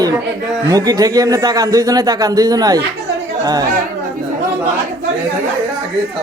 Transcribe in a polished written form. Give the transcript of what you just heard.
মুখি ঠেকে এমনি তাকান, দুইজনে তাকান, দুইজনাই। হ্যাঁ।